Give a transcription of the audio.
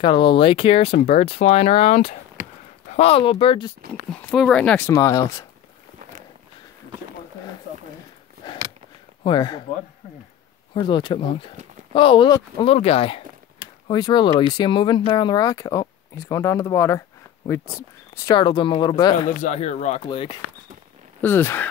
Got a little lake here, some birds flying around. Oh, a little bird just flew right next to Miles. Where? Where's the little chipmunk? Oh, look, a little guy. Oh, he's real little. You see him moving there on the rock? Oh, he's going down to the water. We startled him a little bit. This guy lives out here at Rock Lake. This is